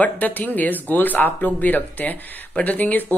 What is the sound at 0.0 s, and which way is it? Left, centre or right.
Speech, left.